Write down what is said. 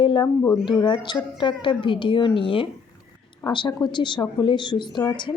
এলাম বন্ধুরা ছোট্ট একটা ভিডিও নিয়ে। আশা করছি সকলেই সুস্থ আছেন।